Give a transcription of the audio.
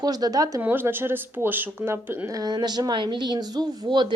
Також додати можна через пошук. Нажимаємо лінзу, вводимо.